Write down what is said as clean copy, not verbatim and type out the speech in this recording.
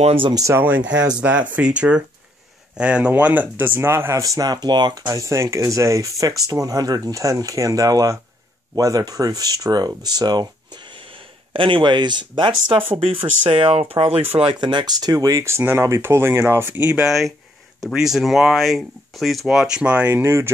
Ones I'm selling has that feature, and the one that does not have Snaplock, I think, is a fixed 110 candela weatherproof strobe. So anyways, that stuff will be for sale probably for like the next 2 weeks, and then I'll be pulling it off eBay. The reason why, please watch my new